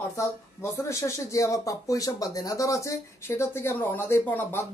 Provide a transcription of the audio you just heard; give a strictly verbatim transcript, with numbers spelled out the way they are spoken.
অর্থাৎ বছরের শেষে যে আমার প্রাপ্য হিসাব বা দেনাদার আছে সেটা থেকে আমরা অনাদায়ী পাওনা বাদ।